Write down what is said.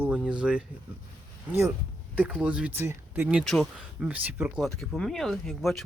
Було ні текло звідси, та нічого. Ми всі прокладки поміняли, як бачимо.